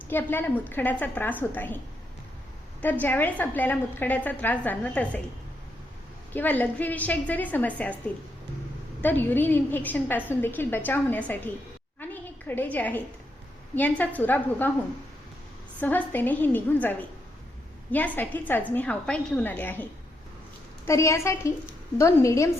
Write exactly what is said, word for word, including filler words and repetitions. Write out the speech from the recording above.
की आपल्याला मुतखड्याचा त्रास होत आहे. तर ज्यावेळेस आपल्याला मुतखड्याचा त्रास जाणवत असेल किंवा लघवीविषयक जरी समस्या असतील तर युरिन इन्फेक्शनपासून देखील बचाव होण्यासाठी आणि हे खडे जे आहेत यांचा चुरा भुगा होऊन सहजतेने हे निघून जावे यासाठीच आज मी हा उपाय घेऊन आले आहे. तर यासाठी दोन मीडियम.